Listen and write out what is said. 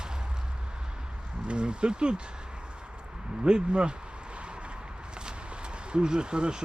То тут видно дуже хорошо.